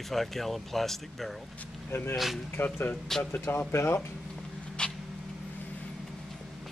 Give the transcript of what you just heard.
5-gallon plastic barrel, and then cut the top out.